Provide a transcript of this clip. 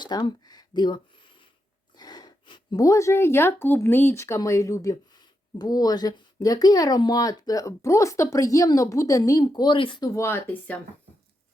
Там диво. Боже, як клубничка, мої любі. Боже, який аромат, просто приємно буде ним користуватися.